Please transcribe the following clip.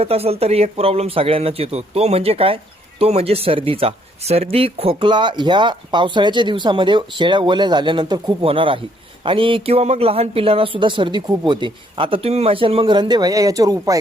असेल तर एक प्रॉब्लेम सगळ्यांनाच येतो, तो म्हणजे काय? तो म्हणजे सर्दीचा. सर्दी खोकला ह्या पावसाळ्याच्या दिवसामध्ये शेळ्या ओल्या झाल्यानंतर खूप होणार आहे आणि किंवा मग लहान पिल्लांना सुद्धा सर्दी खूप होते. आता तुम्ही म्हणशाल, मग रंदे भैया, याच्यावर उपाय?